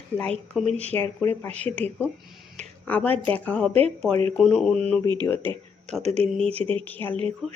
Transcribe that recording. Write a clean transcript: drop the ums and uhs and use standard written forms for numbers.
Like, comment, share করে পাশে থেকো। আবার দেখা হবে পরের কোনো অন্য ভিডিওতে। ততদিন নিজেদের খেয়াল রেখো।